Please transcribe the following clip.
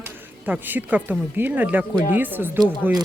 Так, щітка автомобільна для коліс з довгою.